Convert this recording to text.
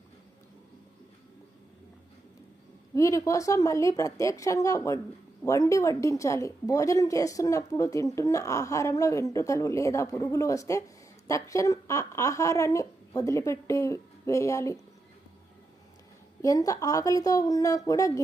వీరి కోసం మళ్ళీ ప్రత్యక్షంగా వండి వడ్డించాలి. భోజనం చేస్తున్నప్పుడు తింటున్న ఆహారంలో వెంట్రుకలు లేదా పురుగులు వస్తే తక్షణం ఆ ఆహారాన్ని వదిలిపెట్టి వేయాలి. ఎంత ఆకలితో ఉన్నా కూడా.